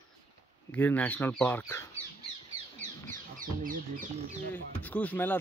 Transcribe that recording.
Gir national park. इसको smell.